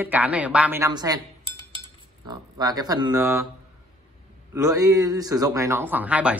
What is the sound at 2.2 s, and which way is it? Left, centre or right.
A man's voice, centre.